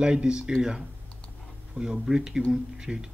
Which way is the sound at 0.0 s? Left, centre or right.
Centre.